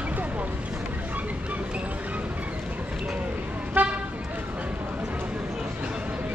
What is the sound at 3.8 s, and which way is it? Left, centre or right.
Vehicle, right.